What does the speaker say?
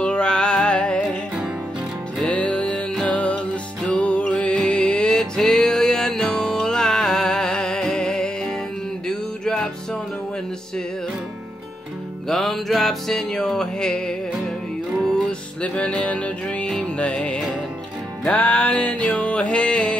Right. Tell you another story, tell you no lie. Dewdrops on the windowsill, gumdrops in your hair. You're slipping into dreamland, not in your head.